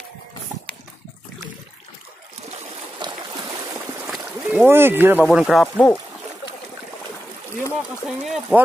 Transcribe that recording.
Wih, gila babon kerapu. Iya mah kasenget.